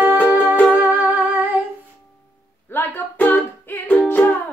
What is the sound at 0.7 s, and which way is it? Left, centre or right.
Music, right.